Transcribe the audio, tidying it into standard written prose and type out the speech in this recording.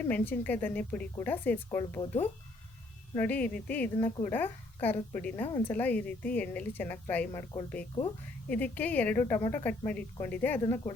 ಮೆಣಸಿನ್ಕಾಯಿ ಧನಿಯಾ ಪುಡಿ ಕೂಡ ಸೇರಿಸ್ಕೊಳ್ಬೋದು. ನೋಡಿ, ಈ ರೀತಿ ಇದನ್ನು ಕೂಡ ಖಾರದ ಪುಡಿನ ಒಂದ್ಸಲ ಈ ರೀತಿ ಎಣ್ಣೆಲಿ ಚೆನ್ನಾಗಿ ಫ್ರೈ ಮಾಡ್ಕೊಳ್ಬೇಕು. ಇದಕ್ಕೆ 2 ಟೊಮೊಟೊ ಕಟ್ ಮಾಡಿ ಇಟ್ಕೊಂಡಿದ್ದೆ, ಅದನ್ನು ಕೂಡ.